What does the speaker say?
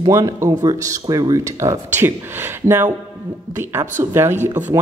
1 over square root of 2. Now, the absolute value of 1